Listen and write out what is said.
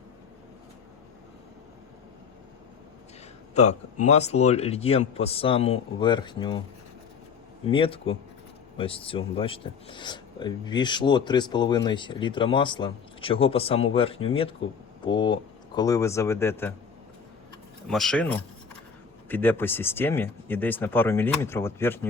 Так, масло льєм по саму верхню метку. Ось цю, бачите. Війшло 3,5 літра масла. Чого по саму верхню метку? Бо коли ви заведете машину, піде по системі і десь на пару міліметрів від верхньої.